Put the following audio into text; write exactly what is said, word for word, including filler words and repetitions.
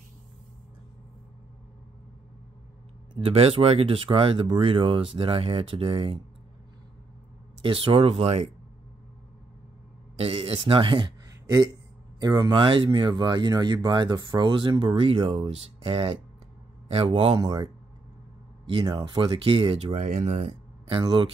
The best way I could describe the burritos that I had today is sort of like, it's not, it, it reminds me of, uh, you know, you buy the frozen burritos at, at Walmart, you know, for the kids, right? And the, and the little